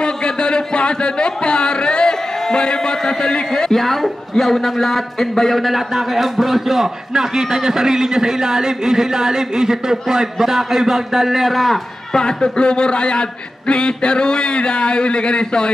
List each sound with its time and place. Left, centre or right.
0.0 s a sound: left
3.7 s a man's voice: centre
12.1 s a man's voice: left